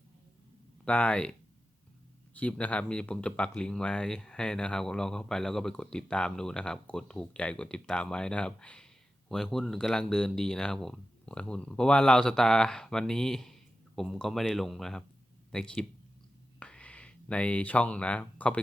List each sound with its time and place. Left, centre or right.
0.9 s speech: centre